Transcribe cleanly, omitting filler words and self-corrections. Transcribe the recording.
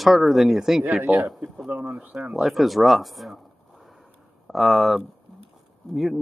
Harder than you think, people. Yeah, people don't understand. Life is rough. Yeah. Mutant.